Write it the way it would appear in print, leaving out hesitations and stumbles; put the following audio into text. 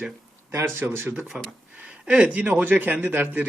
Ders çalışırdık falan. Evet, yine hoca kendi dertleri.